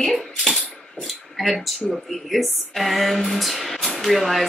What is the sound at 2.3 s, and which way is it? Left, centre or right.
A woman's voice, centre.